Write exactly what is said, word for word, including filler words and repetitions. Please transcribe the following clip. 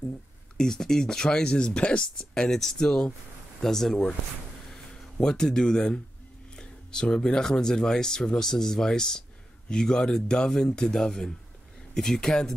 He, he tries his best and it still doesn't work. What to do then? So Rabbi Nachman's advice, Rav Noson's advice, you got to daven to daven. If you can't